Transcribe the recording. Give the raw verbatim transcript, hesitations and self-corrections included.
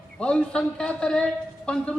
ಬಹುಸಂಖ್ಯಾತರೇ ಪಂಚಮ.